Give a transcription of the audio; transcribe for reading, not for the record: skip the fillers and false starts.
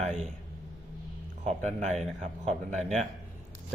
ขอบด้านในนะครับ ขอบด้านในเนี้ย